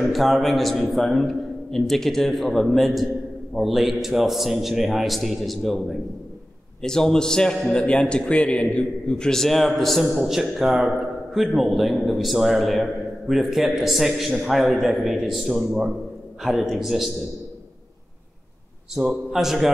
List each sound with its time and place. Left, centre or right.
0.1 s a man's voice: centre
18.9 s a man's voice: centre